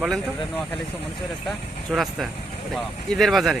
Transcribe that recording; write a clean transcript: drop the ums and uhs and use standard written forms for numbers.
বলেন তো। নোয়াখালী সুমন চৌরাস্তা। চৌরাস্তা, ঈদের বাজারে।